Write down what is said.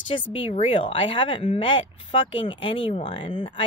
Just be real. I haven't met fucking anyone.